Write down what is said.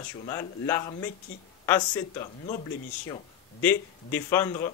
Nationale, l'armée qui a cette noble mission de défendre.